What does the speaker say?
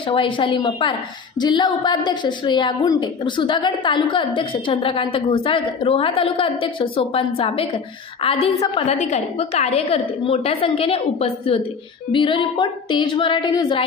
वैशाली मपार, जिल्हा उपाध्यक्ष श्रेया गुंटे, सुधागड तालुका अध्यक्ष चंद्रकांत घोसाळकर, रोहा तालुका अध्यक्ष सोपान जाबेकर आदींसह पदाधिकारी व कार्यकर्ते मोठ्या संख्येने उपस्थित होते. Bureau report, Tej Marathi news.